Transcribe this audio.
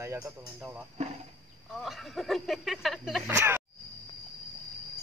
Yog koj tus hluas nraug los?